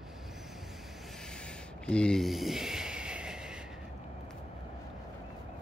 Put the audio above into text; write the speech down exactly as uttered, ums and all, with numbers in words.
いい。